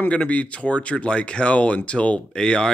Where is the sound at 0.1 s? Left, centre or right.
Left.